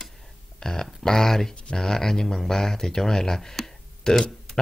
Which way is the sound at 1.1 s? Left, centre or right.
Centre.